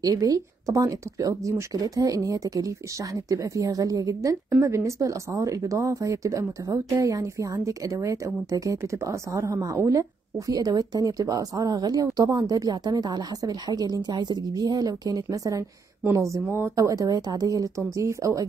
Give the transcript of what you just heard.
eBay. طبعا التطبيقات دي مشكلتها ان هي تكاليف الشحن بتبقى فيها غالية جدا. اما بالنسبة لاسعار البضاعة فهي بتبقى متفاوتة، يعني في عندك أدوات أو منتجات بتبقى اسعارها معقولة، وفي أدوات تانية بتبقى اسعارها غالية، وطبعا ده بيعتمد على حسب الحاجة اللي انت عايزة تجيبيها، لو كانت مثلا منظمات أو أدوات عادية للتنظيف أو.